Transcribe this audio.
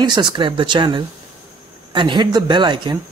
Please subscribe the channel and hit the bell icon.